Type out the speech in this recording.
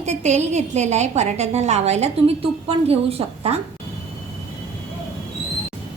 ते तेल घेतलेलं आहे पराठ्यांना लावायला, तुम्ही तूप पण घेऊ शकता.